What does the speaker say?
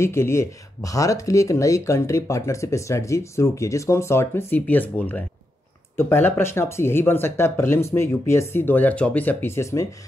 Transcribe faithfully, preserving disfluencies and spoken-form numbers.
के लिए भारत के लिए एक नई country partnership strategy शुरू की है, जिसको हम शॉर्ट में C P S बोल रहे हैं। तो पहला प्रश्न आपसे यही बन सकता है प्रीलिम्स में U P S C दो हज़ार चौबीस या P C S में।